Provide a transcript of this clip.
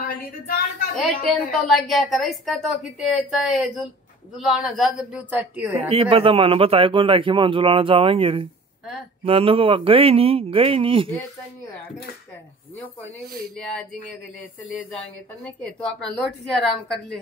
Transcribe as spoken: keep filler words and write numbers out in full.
ए time तो लग गया करे इसका तो किते चाहे जुलाना जा जब भी चाटी होया। ये बता माना बताए कौन राखी मान जुलाना जावांगे रे। नानू को गई नहीं गई नहीं। ये तो नहीं होया करे इसका न्यू को नहीं हुई ले आ जिंगे के लिए चले जाएंगे तन्ने के तो अपना लोट से आराम कर ले।